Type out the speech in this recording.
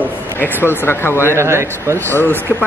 XPulse रखा हुआ है रहा एक्सपल्स। और उसके पास।